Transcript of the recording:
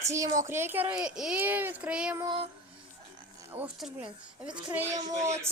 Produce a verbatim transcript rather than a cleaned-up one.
З'їмо крекери і відкриємо. Ох ти ж, блін. Відкриємо.